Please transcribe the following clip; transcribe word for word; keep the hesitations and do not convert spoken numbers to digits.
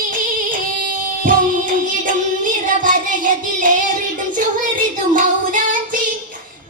പൊങ്കിടും നിറവരയതിലേറിടും ശുഹൃതു മൗലാഞ്ചി.